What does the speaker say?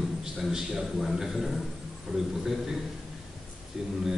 Στα νησιά που ανέφερα προϋποθέτει την